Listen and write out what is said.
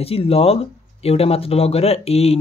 लग एउटा मात्र लग गरेर ए।